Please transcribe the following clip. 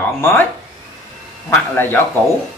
Vỏ mới hoặc là vỏ cũ.